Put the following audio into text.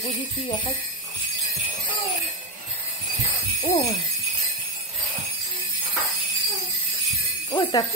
Будете ехать. Ой. Вот так.